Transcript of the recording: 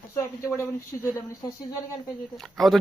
सोयाबीनच्या वड्या म्हणजे शिजवल्या, म्हणजे शिजवायला घ्यायला पाहिजे होतं. अहो तो.